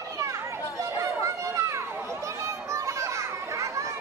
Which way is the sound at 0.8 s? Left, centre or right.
Right.